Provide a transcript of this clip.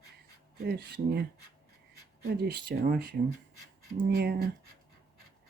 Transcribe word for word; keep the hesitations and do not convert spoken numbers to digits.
Też nie. dwadzieścia osiem. Nie.